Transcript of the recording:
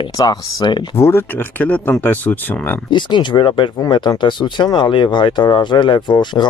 ծախսել, որը ճեղքել է տնտեսությունը։ Իսկ ինչ վերաբերվում է տնտեսությանը, Ալիևը հայտարարել է, որ